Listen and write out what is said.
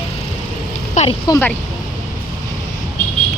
పారి పోం పారి.